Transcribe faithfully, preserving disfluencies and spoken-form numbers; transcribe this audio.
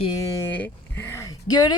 Görüşürüz.